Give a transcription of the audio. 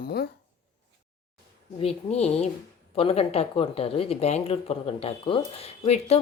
వీటిని పొనగంటాకు అంటారు. ఇది బెంగళూరు పొనగంటాకు. వీటితో